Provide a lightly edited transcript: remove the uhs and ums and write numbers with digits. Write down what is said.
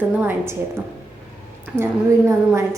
നിന്ന് വാങ്ങിച്ചായിരുന്നു. ഞങ്ങൾ പിന്നെ അതൊന്നും വാങ്ങിച്ചില്ല.